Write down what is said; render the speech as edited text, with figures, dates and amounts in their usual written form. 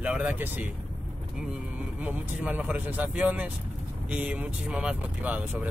La verdad que sí. Muchísimas mejores sensaciones y muchísimo más motivado, sobre